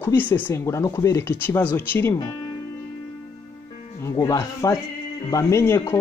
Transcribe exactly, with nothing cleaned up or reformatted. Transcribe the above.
Kubisesengura no kubereka ikibazo kirimo ngo bamenye ko.